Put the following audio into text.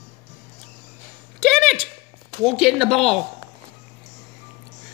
Damn it! Won't get in the ball.